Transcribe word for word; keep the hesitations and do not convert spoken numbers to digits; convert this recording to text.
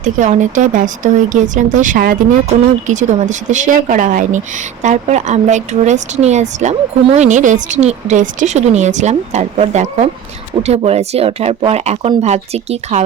থেকে অনেকটাই ব্যস্ত হয়ে গিয়েছিলাম, তাই সারাদিনের কোনো কিছু তোমাদের সাথে শেয়ার করা হয়নি। তারপর আমরা একটু রেস্ট নিয়েছিলাম, ঘুমোইনি, রেস্ট রেস্টই শুধু নিয়েছিলাম। তারপর দেখো উঠে পড়েছি, ওঠার পর এখন ভাবছি কি খাওয়া।